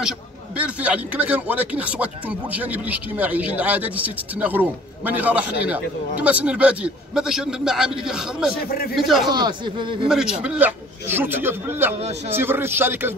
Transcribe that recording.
بالفعل يمكن كان، ولكن خصو تنبو الجانب الاجتماعي، يجي العدد يستتنا غروم ماني غا راح لينا كما سن البديل ماذا شان المعامل اللي خدمن متى خدمن مريتش بالله جوتيات بالله سيفريت الشركات.